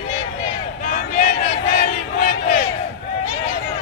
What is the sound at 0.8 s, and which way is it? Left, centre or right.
Crowd, left.